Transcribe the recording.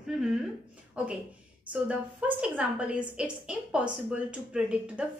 Okay, so the first example is it's impossible to predict the